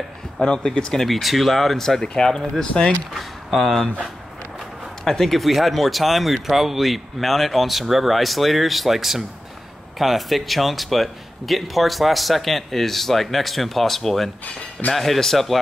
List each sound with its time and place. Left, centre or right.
0.4 s speech: centre
1.0 s speech: centre
3.2 s speech: centre
5.0 s speech: centre